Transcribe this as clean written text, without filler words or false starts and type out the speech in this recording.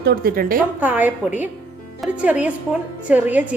കൊടുത്തിട്ടുണ്ട്. കായപ്പൊടി, ഒരു ചെറിയ സ്പൂൺ ചെറിയ.